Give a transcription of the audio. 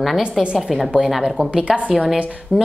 Una anestesia, al final pueden haber complicaciones, no.